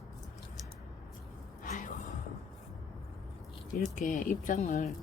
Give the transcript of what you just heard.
아이고, 이렇게 잎장을.